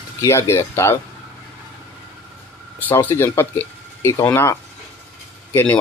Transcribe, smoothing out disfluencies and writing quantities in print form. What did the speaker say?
किया गिरफ्तार। श्रावस्ती जनपद के इकौना के निवासी।